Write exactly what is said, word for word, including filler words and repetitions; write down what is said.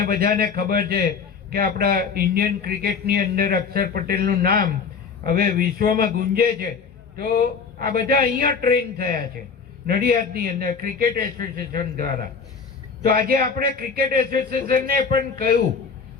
બધાને ખબર છે કે આપણા ઇન્ડિયન ક્રિકેટની અંદર અક્ષર પટેલનું નામ હવે વિશ્વમાં ગુંજે છે. તો આ બધા અહીંયા ટ્રેન થયા છે નડિયાદની અંદર ક્રિકેટ એસોસિએશન દ્વારા. તો આજે આપણે ક્રિકેટ એસોસિએશનને પણ કહ્યું.